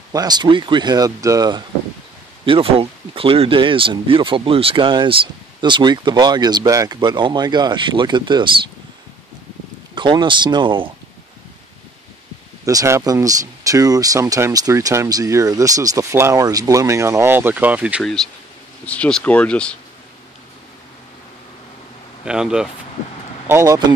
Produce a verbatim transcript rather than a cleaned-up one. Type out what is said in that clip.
Last week we had uh, beautiful clear days and beautiful blue skies. This week the fog is back, but oh my gosh, look at this. Kona snow. This happens two, sometimes three times a year. This is the flowers blooming on all the coffee trees. It's just gorgeous. And uh, all up and